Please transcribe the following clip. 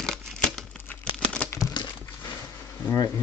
All right,